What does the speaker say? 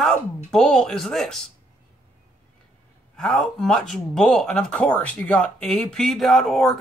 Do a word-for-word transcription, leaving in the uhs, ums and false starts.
How bull is this? How much bull? And of course, you got A P dot org.